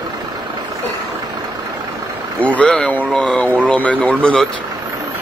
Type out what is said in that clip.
Ouvert et on l'emmène, on le menotte.